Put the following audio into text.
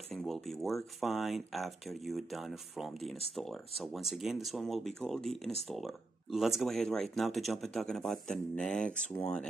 Everything will be work fine after you done from the installer. So once again, this one will be called the installer. Let's go ahead right now to jump and talking about the next one.